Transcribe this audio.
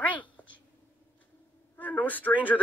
Range. No stranger.